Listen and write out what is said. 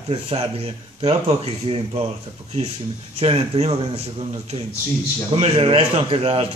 Apprezzabile, però pochi tiri in porta, pochissimi, sia nel primo che nel secondo tempo. Sì, come del resto anche dall'altra.